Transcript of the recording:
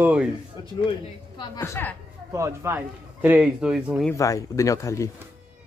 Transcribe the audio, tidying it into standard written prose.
2. Continue aí. Pode baixar? Pode, vai. 3, 2, 1 e vai. O Daniel tá ali.